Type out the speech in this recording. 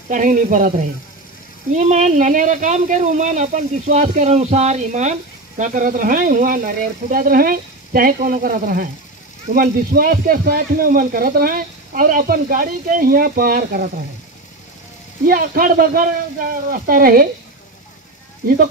चढ़े नहीं परत रहे। ईमान नने रकम के उमान अपन विश्वास के अनुसार ईमान का करत रहे, हुआ नरेर फुटत रहे चाहे कोनो करत रहे, उमान विश्वास के साथ में उमान करत रहे और अपन गाड़ी के यहाँ पार करत रहे। ये अखड़ बखड़ रास्ता रहे, ये तो।